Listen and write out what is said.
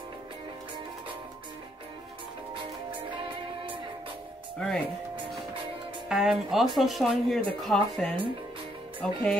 All right. I'm also showing here the coffin, okay?